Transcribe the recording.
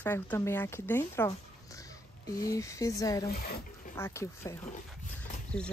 Ferro também aqui dentro, ó. E fizeram aqui o ferro.